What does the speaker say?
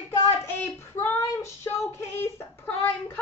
Got a Prime Showcase Prime.